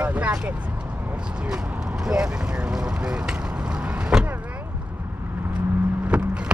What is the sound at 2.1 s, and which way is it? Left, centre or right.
Vehicle, centre.